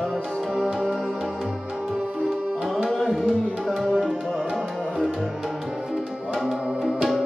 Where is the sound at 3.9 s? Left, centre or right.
Centre.